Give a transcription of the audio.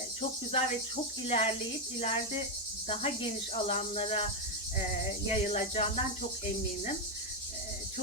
Çok güzel ve çok ilerleyip ileride daha geniş alanlara yayılacağından çok eminim. Çok